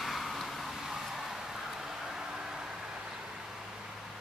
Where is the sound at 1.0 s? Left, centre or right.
Centre.